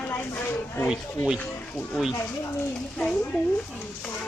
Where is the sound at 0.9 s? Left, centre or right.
Centre.